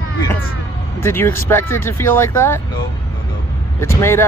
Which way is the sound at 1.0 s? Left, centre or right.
Centre.